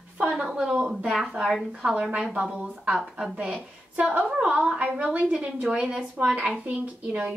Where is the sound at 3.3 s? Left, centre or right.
Centre.